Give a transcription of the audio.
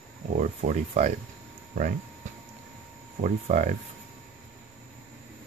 Or 45, right? 45.